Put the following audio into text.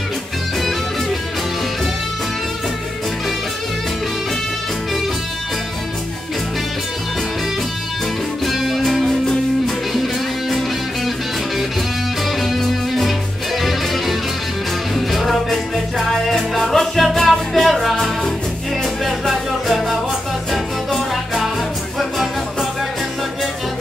Рубить плеча и росчерком пера, не избежать уже того, что сердцу дорого. Вы только строго не судите.